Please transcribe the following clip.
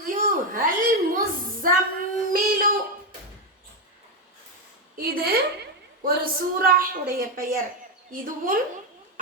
அய்யுஹல் முஸம்மிலு. இது ஒரு சூராவுடைய பெயர். இதுவும்